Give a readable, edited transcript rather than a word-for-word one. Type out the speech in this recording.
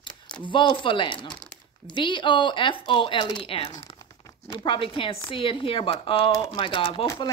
Vofolen. Vofolen. You probably can't see it here, but oh my God.